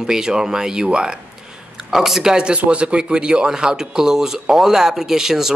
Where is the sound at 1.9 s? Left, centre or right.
Centre.